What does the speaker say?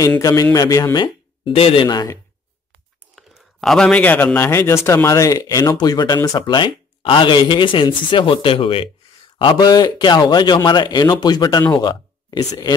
Incoming में अभी हमें दे देना है। अब हमें क्या करना है, जस्ट हमारे NO push button में सप्लाई आ गई है इस एनसी से होते हुए। अब क्या होगा, जो हमारा NO push button होगा, इस